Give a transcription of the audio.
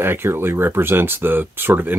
Accurately represents the sort of